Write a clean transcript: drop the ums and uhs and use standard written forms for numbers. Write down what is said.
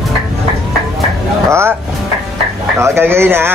Đó. Rồi cây ghi nè.